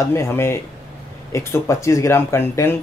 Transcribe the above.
बाद में हमें 125 ग्राम कंटेंट।